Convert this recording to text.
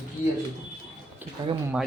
কি আছে? কি তাকে মারি।